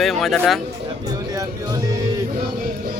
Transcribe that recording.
ময়দাটা।